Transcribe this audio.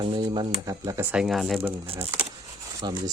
างในมันนะครับ แล้วก็ใช้งานให้เบิ่งนะครับ ว่ามันจะ